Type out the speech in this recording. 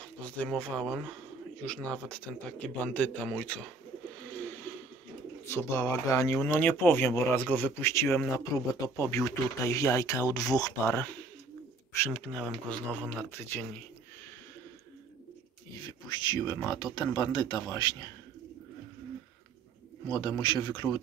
Pozdejmowałem już nawet ten taki bandyta mój, co bałaganił. No nie powiem, bo raz go wypuściłem na próbę, to pobił tutaj jajka u dwóch par. Przymknąłem go znowu na tydzień i wypuściłem. A to ten bandyta właśnie. Młode mu się wykluły.